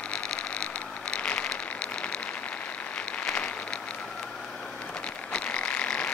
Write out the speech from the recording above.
(no speech)